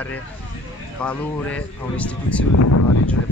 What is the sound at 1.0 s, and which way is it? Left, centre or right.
Speech, centre.